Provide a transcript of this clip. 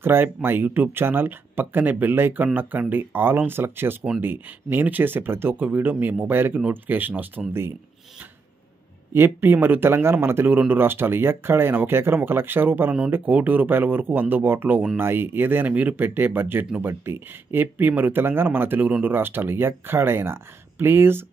Subscribe my YouTube channel. పక్కనే bell icon నొక్కండి, all on select చేసుకోండి. నేను చేసే ప్రతి ఒక్క వీడియో మీ మొబైల్కి నోటిఫికేషన్ వస్తుంది. ఏపీ మరియు తెలంగాణ మన తెలుగు రెండు రాష్ట్రాలు ఎక్కడైనా ఒక ఎకరం 1 లక్ష రూపాయల నుండి కోటి రూపాయల వరకు అందుబాటులో ఉన్నాయి. ఏదైనా మీరు పెట్టే బడ్జెట్ను బట్టి. ఏపీ మరియు తెలంగాణ మన తెలుగు రెండు రాష్ట్రాలు ఎక్కడైనా ప్లీజ్.